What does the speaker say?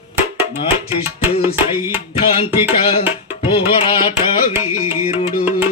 Marxist సైద్ధాంతిక పోరాట వీరుడు.